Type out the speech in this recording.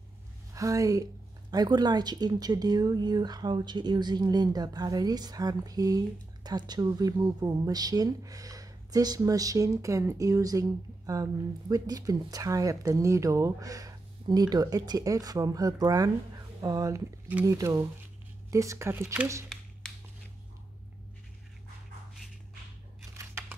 Hi, I would like to introduce you how to using Linda Paradis Hanpi tattoo removal machine. This machine can using with different type of the needle, needle 88 from her brand or needle this cartridges.